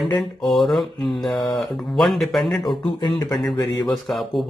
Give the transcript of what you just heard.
और one dependent और to independent variables का आपको।